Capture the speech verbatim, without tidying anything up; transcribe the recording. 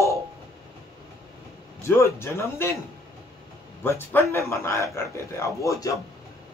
जो जन्मदिन बचपन में मनाया करते थे, अब वो जब।